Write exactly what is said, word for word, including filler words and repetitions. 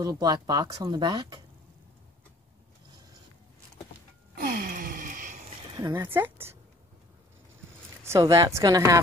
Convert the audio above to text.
Little black box on the back. And that's it. So that's gonna have